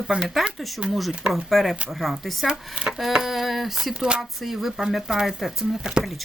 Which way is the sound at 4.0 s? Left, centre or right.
Right.